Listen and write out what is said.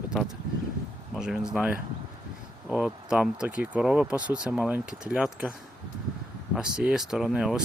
Питати. Може, він знає. От там такі корови пасуться, маленькі телятка. А з цієї сторони ось.